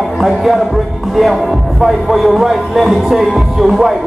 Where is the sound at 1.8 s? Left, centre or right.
Centre.